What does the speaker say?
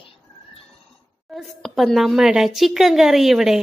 അപ്പം നമ്മുടെ ചിക്കൻ കറി ഇവിടെ.